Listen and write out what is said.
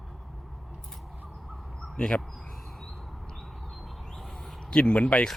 นี่ครับ กลิ่นเหมือนใบ